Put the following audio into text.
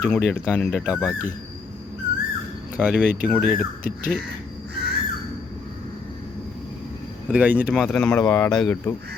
കൂടി എടുക്കാനുണ്ട് കേട്ടോ. ബാക്കി കാലി വെയിറ്റും കൂടി എടുത്തിട്ട് അത് കഴിഞ്ഞിട്ട് മാത്രമേ നമ്മുടെ വാടക കിട്ടൂ.